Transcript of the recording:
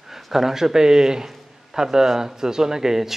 可能是被他的子孙呢给。